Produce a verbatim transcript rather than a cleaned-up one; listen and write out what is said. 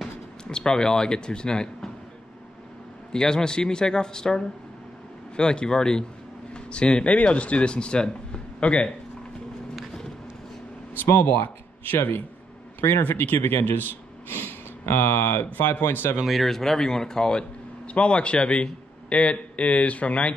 That's probably all I get to tonight. Do you guys wanna see me take off the starter? I feel like you've already seen it. Maybe I'll just do this instead. Okay. Small block, Chevy, three hundred fifty cubic inches, uh, five point seven liters, whatever you wanna call it. Small block Chevy. It is from